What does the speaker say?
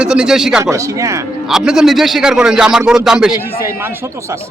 তো নিজেই স্বীকার করেন। বেশি না। আপনি তো নিজেই স্বীকার করেন যে আমার গরুর দাম বেশি। বেশি চাই, মাংস তো চাচ্ছি।